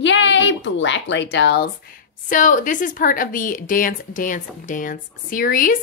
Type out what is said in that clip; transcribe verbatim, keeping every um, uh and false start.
Yay, Blacklight Dolls. So this is part of the Dance, Dance, Dance series.